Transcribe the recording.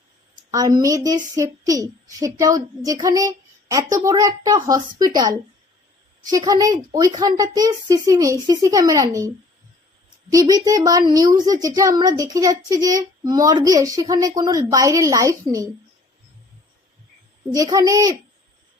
আর মেয়েদের সেফটি সেটাও, যেখানে এত বড় একটা হসপিটাল, সেখানে ওইখানটাতে সিসি নেই, সিসি ক্যামেরা নেই। টিভিতে বা নিউজে যেটা আমরা দেখে যাচ্ছি যে মর্গের সেখানে কোনো বাইরে লাইট নেই, যেখানে।